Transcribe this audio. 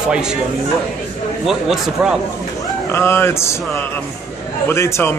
Fight you. I mean, what's the problem? It's what they tell